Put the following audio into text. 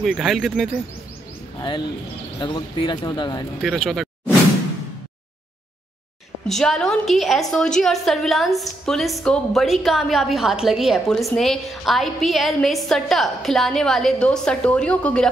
घायल कितने थे? घायल लगभग 13-14 घायल। 13-14। जालौन की एसओजी और सर्विलांस पुलिस को बड़ी कामयाबी हाथ लगी है। पुलिस ने आईपीएल में सट्टा खिलाने वाले दो सटोरियों को गिरफ्तार।